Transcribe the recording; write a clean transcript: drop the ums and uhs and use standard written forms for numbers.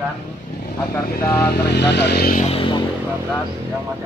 Agar kita terhindar dari penyakit COVID-19 yang masih.